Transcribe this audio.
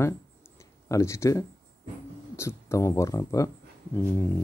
அழிச்சிட்டு சுத்தமாக போடுறேன் இப்போ.